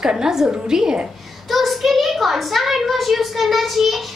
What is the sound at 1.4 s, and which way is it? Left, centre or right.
A child's voice, centre.